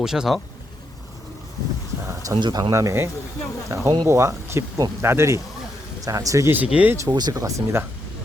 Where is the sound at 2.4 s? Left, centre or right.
Right.